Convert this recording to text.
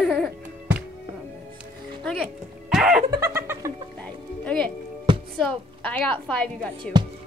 Okay. Okay. So I got 5, you got 2.